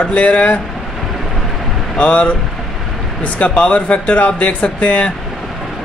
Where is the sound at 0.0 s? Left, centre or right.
Left.